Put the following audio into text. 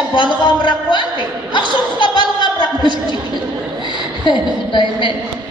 Balaǵa amıraq qoyadı. Aq, sonıńda balaǵa amıraq qoyshı. Qudayım-ay.